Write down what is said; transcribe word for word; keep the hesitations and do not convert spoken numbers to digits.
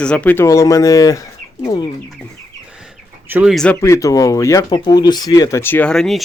Запитувало мене, ну, чоловік запитував, як по поводу света, чи ограничено.